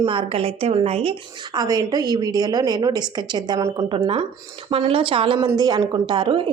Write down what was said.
మార్గాలు అయితే ఉన్నాయి. అవేంటో ఈ వీడియోలో నేను డిస్కస్ చేద్దాం అనుకుంటున్నా. మనలో చాలామంది అనుకుంటారు.